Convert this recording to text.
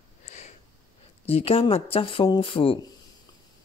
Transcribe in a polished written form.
而家物質豐富。